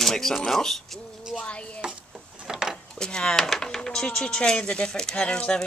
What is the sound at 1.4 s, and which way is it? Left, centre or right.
Speech, left.